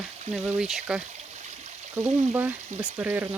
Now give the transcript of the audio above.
Невеличка клумба, безперервно.